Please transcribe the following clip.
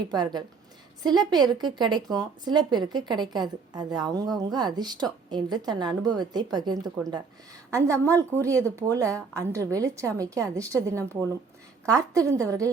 சில பேருக்கு கிடைக்கும், சில பேருக்கு கிடைக்காது. அது அவங்கவுங்க அதிர்ஷ்டம் என்று தன் அனுபவத்தை பகிர்ந்து கொண்டார். அந்த அம்மாள் கூறியது போல அன்று வேலுச்சாமிக்கு அதிர்ஷ்ட தினம் போலும். காத்திருந்தவர்கள்.